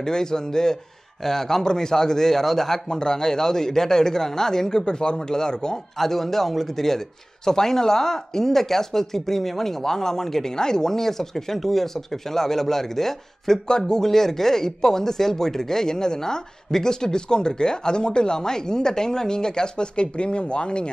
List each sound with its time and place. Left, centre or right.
0.0 s speech: left
2.9 s speech: left
5.9 s speech: centre
13.7 s speech: left
14.1 s speech: centre; by 20.9 s left